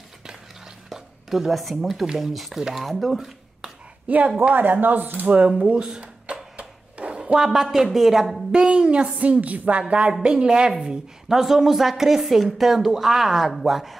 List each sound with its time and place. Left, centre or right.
0.8 s speech: centre
4.1 s a woman's voice: right
5.9 s a sound: right
7.3 s a woman's voice: centre
8.5 s a woman's voice: centre